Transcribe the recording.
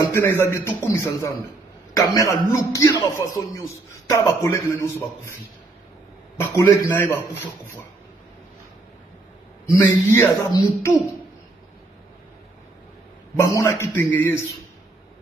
Santé na eza bien, tokumisa Nzambe. Kamerhe aluki ye na bafaçon nyonso. Tala bacollègue na nyonso bakufi, bacollègue na ye bakufa kufa, mais ye aza mutu. Bamonaki tenge Yesu.